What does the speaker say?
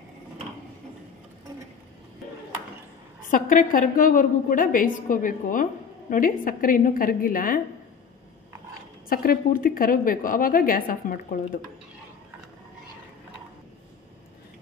ಸಕ್ಕರೆ ಕರಗೋವರೆಗೂ ಕೂಡ ಬೇಯಿಸ್ಕೋಬೇಕು. ನೋಡಿ, ಸಕ್ಕರೆ ಇನ್ನೂ ಕರಗಿಲ್ಲ. ಸಕ್ಕರೆ ಪೂರ್ತಿ ಕರಗಬೇಕು, ಆವಾಗ ಗ್ಯಾಸ್ ಆಫ್ ಮಾಡ್ಕೊಳ್ಳೋದು.